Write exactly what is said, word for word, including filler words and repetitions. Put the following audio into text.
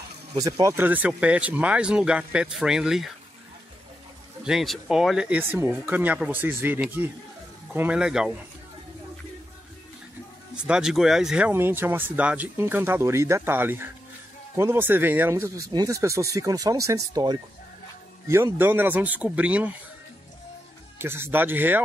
Você pode trazer seu pet, mais um lugar pet friendly. Gente, olha esse morro. Vou caminhar para vocês verem aqui como é legal. Cidade de Goiás realmente é uma cidade encantadora. E detalhe, quando você vem nela, muitas, muitas pessoas ficam só no centro histórico. E andando, elas vão descobrindo que essa cidade realmente